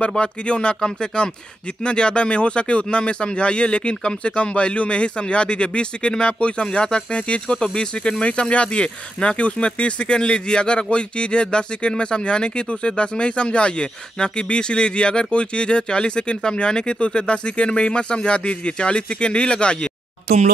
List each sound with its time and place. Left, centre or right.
0.1 s a man's voice: left